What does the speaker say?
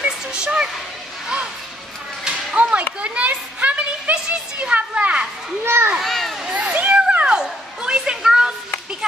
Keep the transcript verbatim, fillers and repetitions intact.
Mister Shark. Oh my goodness, how many fishies do you have left? No. Zero! Boys and girls, because